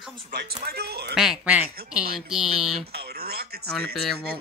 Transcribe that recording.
Comes right to my door. Back, back. I want to be able.